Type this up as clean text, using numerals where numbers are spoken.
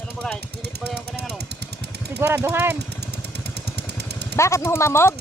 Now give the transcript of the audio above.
Ano ba guys? Silip ba yung kanang ano? Siguraduhan. Bakit na humamog?